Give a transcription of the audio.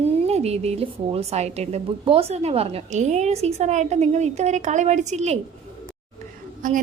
രീതിയിൽ ഫോൾസ് ആയിട്ടുണ്ട്. Big boss തന്നെ പറഞ്ഞു, 7 സീസണായിട്ട് നിങ്ങൾ ഇതുവരെ കളി പഠിച്ചില്ലേ? അങ്ങനെ.